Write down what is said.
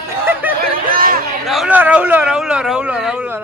રવલો રવલો રવલો રવલો રવલો.